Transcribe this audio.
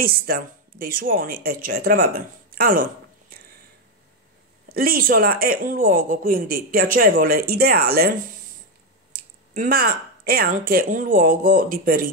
Vista, dei suoni, eccetera. Va bene. Allora, l'isola è un luogo quindi piacevole, ideale, ma è anche un luogo di pericolo.